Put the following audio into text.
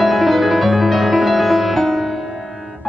(no speech)